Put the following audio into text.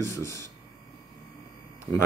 Isso.